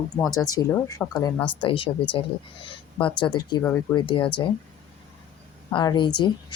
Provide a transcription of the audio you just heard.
মজা ছিল। সকালের নাস্তা হিসাবে চাইলে বাচ্চাদের কীভাবে করে দেওয়া যায়। আর এই যে।